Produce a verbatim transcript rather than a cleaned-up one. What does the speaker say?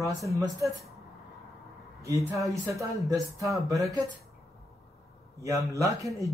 ራስን መስጠት፣ ጌታ ይሰጣል ደስታ በረከት። የአምላክን።